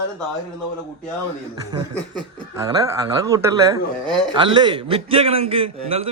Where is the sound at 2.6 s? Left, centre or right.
Centre.